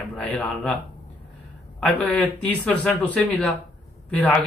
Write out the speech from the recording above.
बड़ा हैरान रहा। अब 30% उसे मिला, फिर आगे।